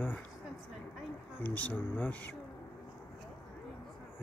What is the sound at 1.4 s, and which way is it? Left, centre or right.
Speech, left.